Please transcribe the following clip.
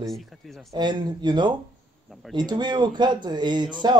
And you know, it will cut itself.